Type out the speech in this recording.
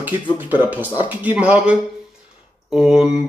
Paket wirklich bei der Post abgegeben habe. Und